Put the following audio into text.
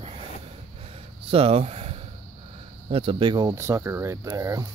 So, that's a big old sucker right there.